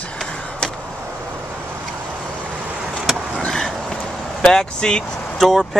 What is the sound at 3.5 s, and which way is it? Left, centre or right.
Dog, centre.